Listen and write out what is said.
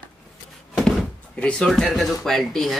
Ri Sol tyre का जो quality है।